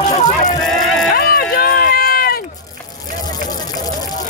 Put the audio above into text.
Come on, Julian!